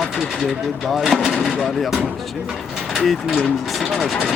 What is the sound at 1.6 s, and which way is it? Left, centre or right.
Speech, centre.